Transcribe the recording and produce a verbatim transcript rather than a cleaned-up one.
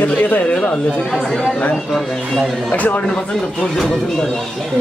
यता हेरेर हल्लेछ कि एकछिन अडिनुपर्छ नि त, पोज दिनुपर्छ नि त।